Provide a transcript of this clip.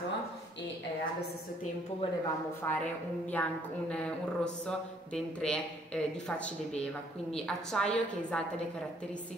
E allo stesso tempo volevamo fare un bianco, un rosso d'entrée di facile beva, quindi acciaio che esalta le caratteristiche.